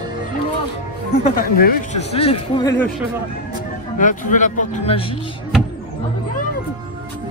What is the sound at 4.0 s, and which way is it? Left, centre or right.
A man's voice, left.